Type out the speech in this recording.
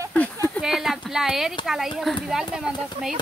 Que la Erika, la hija de Don Vidal, me mandó, me hizo.